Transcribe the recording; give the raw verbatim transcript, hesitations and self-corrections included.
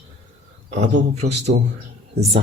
Albo po prostu.